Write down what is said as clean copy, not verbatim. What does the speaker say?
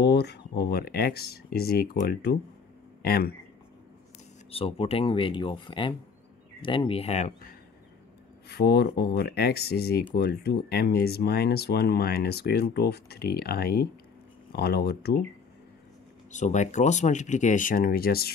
4 over x is equal to m. So putting value of m, then we have 4 over x is equal to m is minus 1 minus square root of 3i all over 2. So by cross multiplication we just